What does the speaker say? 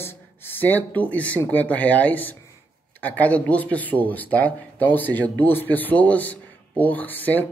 R$ 150 a cada duas pessoas, tá? Então, ou seja, duas pessoas por